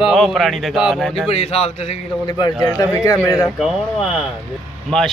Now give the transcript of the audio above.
بہت پرانی دکان اے ایہناں دی۔ بڑی صاف تصویر آؤندی، بڑا رزلٹ آ وی کیمرے دا۔ کون وا؟